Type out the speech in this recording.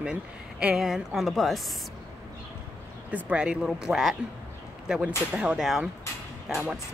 And on the bus, this bratty little brat that wouldn't sit the hell down, that I want to